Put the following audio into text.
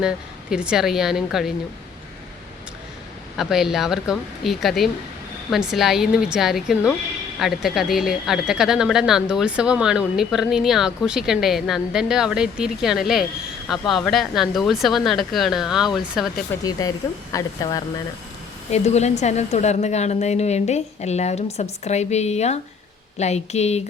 തിരിച്ചറിയാനും കഴിഞ്ഞു. അപ്പോൾ എല്ലാവർക്കും ഈ കഥയും മനസ്സിലായി എന്ന് വിചാരിക്കുന്നു. അടുത്ത കഥ നമ്മുടെ നന്ദോത്സവമാണ്. ഉണ്ണിപ്പിറന്ന് ഇനി ആഘോഷിക്കണ്ടേ? നന്ദന്റെ അവിടെ എത്തിയിരിക്കുകയാണല്ലേ. അപ്പോൾ അവിടെ നന്ദോത്സവം നടക്കുകയാണ്. ആ ഉത്സവത്തെ പറ്റിയിട്ടായിരിക്കും അടുത്ത വർണ്ണന. യദുകുലം ചാനൽ തുടർന്ന് കാണുന്നതിന് വേണ്ടി എല്ലാവരും സബ്സ്ക്രൈബ് ചെയ്യുക, ലൈക്ക് ചെയ്യുക.